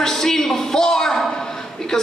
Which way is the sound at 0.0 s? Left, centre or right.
Centre.